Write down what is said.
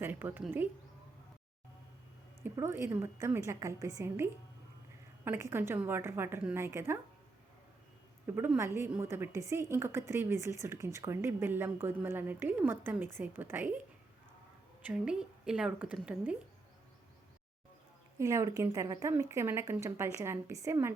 సరిపోతుంది. ఇప్పుడు ఇది మొత్తం ఇట్లా కలిపేసేయండి. మనకి కొంచెం వాటర్ వాటర్ ఉన్నాయి కదా. ఇప్పుడు మళ్ళీ మూత పెట్టేసి ఇంకొక 3 విజిల్స్ ఉడికించుకోండి. బెల్లం గోధుమలు అనేటివి మొత్తం మిక్స్ అయిపోతాయి. చూడండి, ఇలా ఉడుకుతుంటుంది. ఇలా ఉడికిన తర్వాత మీకు ఏమైనా కొంచెం పల్చగా అనిపిస్తే మంట